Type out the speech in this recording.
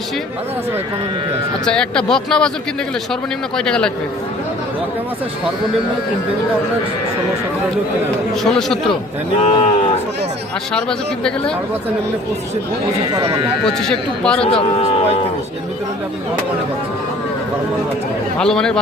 বেশি? বাজার আছে ভাই, কমের মুখে আছে। আচ্ছা, একটা বকনা বাছুর কিনতে গেলে সর্বনিম্ন কয় টাকা লাগবে? বকনা মাছের সর্বনিম্ন কিনতে গেলে আপনার 16-17 হলেও কেনা যাবে। 16-17। হ্যাঁ, নিম্ন, ছোট হবে। আর সার বাছুর কিনতে গেলে? আর বাচ্চা নিম্নে 25 পারা ভালো। 25 একটু পার হতে হবে। 35, এর ভিতরে হলে আপনি ভালো মানের বাচ্চা, ভালো মানের বাচ্চা পাবেন। ভালো মানের।